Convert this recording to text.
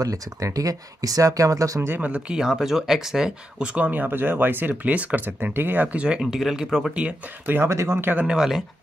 लिख सकते हैं, ठीक है। इससे आप क्या मतलब समझे, मतलब कि यहाँ पे जो x है उसको हम यहाँ पे जो है y से रिप्लेस कर सकते हैं, ठीक है। ये आपकी जो है इंटीग्रल की प्रॉपर्टी है। तो यहाँ पे देखो हम क्या करने वाले हैं।